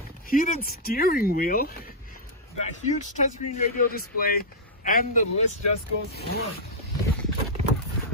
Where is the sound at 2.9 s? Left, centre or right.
Left.